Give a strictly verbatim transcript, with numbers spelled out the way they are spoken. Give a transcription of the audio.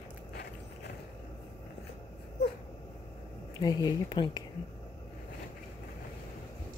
I hear you, pumpkin.